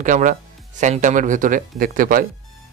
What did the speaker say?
আমরা স্যাংটামের ভেতরে দেখতে পাই।